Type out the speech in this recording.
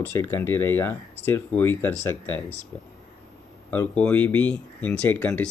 Outside country रहेगा सिर्फ वही कर सकता है इस पर, और कोई भी इनसाइड कंट्री।